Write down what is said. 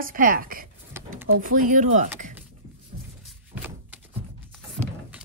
Pack. Hopefully good luck.